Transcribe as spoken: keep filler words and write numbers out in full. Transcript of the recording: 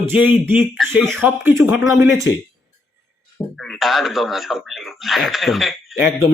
যেই দিক সেই সব কিছু ঘটনা মিলেছে। একদম একদম। একদম একদম।